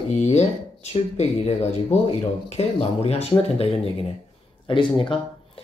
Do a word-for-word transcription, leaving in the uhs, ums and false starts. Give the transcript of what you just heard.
이에 칠 빼기 일 해가지고 이렇게 마무리 하시면 된다, 이런 얘기네. 알겠습니까?